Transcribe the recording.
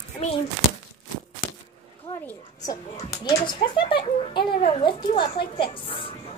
I mean, Clawdeen. So you just press that button and it'll lift you up like this.